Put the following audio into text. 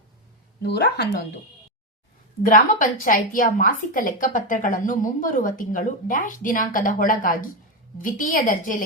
111. ಗ್ರಾಮ ಪಂಚಾಯಿತಿಯ ಮಾಸಿಕ ಲೆಕ್ಕಪತ್ರಗಳನ್ನು ಮುಂಬರುವ ತಿಂಗಳು ಡ್ಯಾಶ್ ದಿನಾಂಕದ ಒಳಗಾಗಿ ದ್ವಿತೀಯ ದರ್ಜೆ.